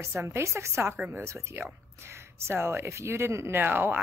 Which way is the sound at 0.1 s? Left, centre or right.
Right.